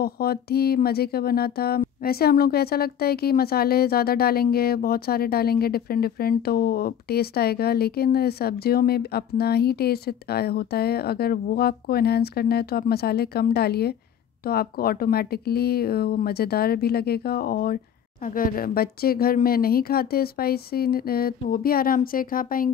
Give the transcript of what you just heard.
बहुत ही मज़े का बना था। वैसे हम लोग को ऐसा लगता है कि मसाले ज़्यादा डालेंगे, बहुत सारे डालेंगे डिफरेंट डिफरेंट तो टेस्ट आएगा, लेकिन सब्जियों में अपना ही टेस्ट होता है। अगर वो आपको एनहांस करना है तो आप मसाले कम डालिए तो आपको ऑटोमेटिकली वो मज़ेदार भी लगेगा। और अगर बच्चे घर में नहीं खाते स्पाइसी वो भी आराम से खा पाएंगे।